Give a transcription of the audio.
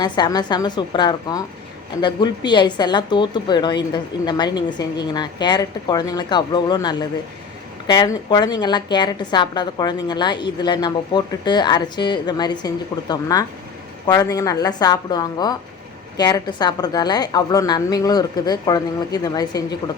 செம செம சூப்பராக இருக்கும். அந்த குல்பி ஐஸ் எல்லாம் தோற்று போயிடும் இந்த மாதிரி நீங்கள் செஞ்சீங்கன்னா. கேரட்டு குழந்தைங்களுக்கு அவ்வளோ அவ்வளோ நல்லது. குழந்தைங்கள்லாம் கேரட்டு சாப்பிடாத குழந்தைங்கள்லாம் இதில் நம்ம போட்டுட்டு அரைச்சி இந்த மாதிரி செஞ்சு கொடுத்தோம்னா குழந்தைங்க நல்லா சாப்பிடுவாங்க. கேரட்டு சாப்பிட்றதால அவ்வளோ நன்மைகளும் இருக்குது குழந்தைங்களுக்கு. இந்த மாதிரி செஞ்சு கொடுக்க.